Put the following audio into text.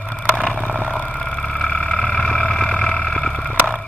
(no speech)